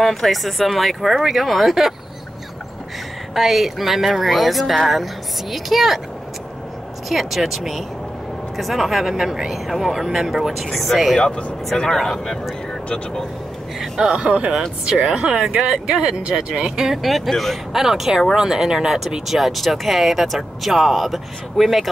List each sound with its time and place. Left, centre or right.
0.0 s speech: centre
3.3 s speech: centre
7.1 s speech: centre
11.1 s speech: centre
12.0 s speech: centre
14.0 s speech: right; by 21.8 s centre